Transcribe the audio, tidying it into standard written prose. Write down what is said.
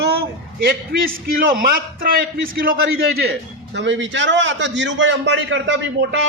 21 kilo, માત્ર 21 kilo કરી દે છે. તમે વિચારો, આ તો ધીરુભાઈ અંબાણી કરતા બી મોટા.